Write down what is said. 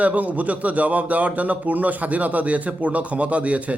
এবং উপযুক্ত জবাব দেওয়ার জন্য পূর্ণ স্বাধীনতা দিয়েছে, পূর্ণ ক্ষমতা দিয়েছে।